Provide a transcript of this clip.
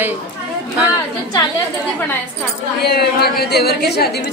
हाँ, जो चाले जल्दी बनाए स्टार्ट। ये देवर की शादी में।